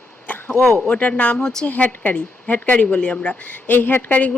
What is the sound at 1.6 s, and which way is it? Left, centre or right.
A woman's voice, left.